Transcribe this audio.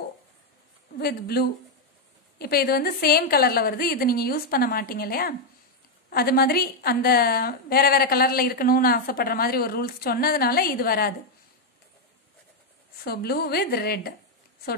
With blue. இப்போ இது வந்து சேம் கலரில் வருது, இது நீங்கள் யூஸ் பண்ண மாட்டீங்க இல்லையா? அது மாதிரி அந்த வேற வேற கலரில் இருக்கணும்னு ஆசைப்படுற மாதிரி ஒரு ரூல்ஸ் சொன்னதுனால இது வராது. So blue with red. So.